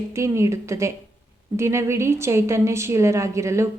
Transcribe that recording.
ಶಕ್ತಿ ನೀಡುತ್ತದೆ. ದಿನವಿಡೀ ಚೈತನ್ಯಶೀಲರಾಗಿರಲು.